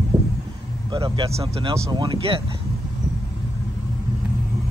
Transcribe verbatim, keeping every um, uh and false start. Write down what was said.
But I've got something else I want to get.